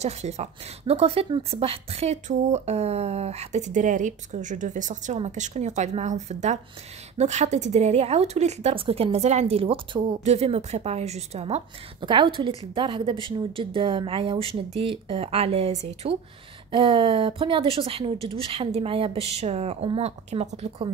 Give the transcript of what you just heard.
خفيفة. Donc en fait نصبح très tôt، حطيت دراري parce que je devais sortir وما كاش شكون يقعد معاهم في الدار. Donc حطيت دراري، عاودت وليت للدار parce que كان مازال عندي الوقت و devais me préparer justement. Donc عاودت وليت للدار هكذا باش نوجد معايا واش ندي à l'aise et tout. Première des choses، راح نوجد واش حندي معايا باش au moins كيما قلت لكم.